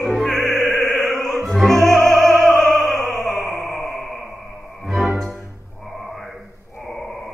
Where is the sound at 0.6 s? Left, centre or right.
Left.